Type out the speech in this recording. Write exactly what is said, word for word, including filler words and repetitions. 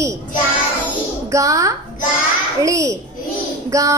ಗಾ ಳಿ ಗಾ.